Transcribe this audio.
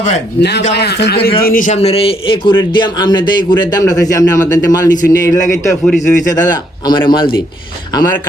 না ভাই, আমি জিনিস আপনার একুরের দিয়াম, আপনাদের একুরের দাম রাখাইছি, আপনি আমার দামতে মাল নিছুন না, এর লাগে তো পরিচয় হয়েছে দাদা, আমার মাল দিন। আমার।